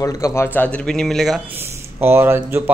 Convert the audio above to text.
Volt का fast charger भी नहीं मिलेगा। और जो